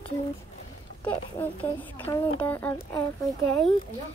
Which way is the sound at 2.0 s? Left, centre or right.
Centre.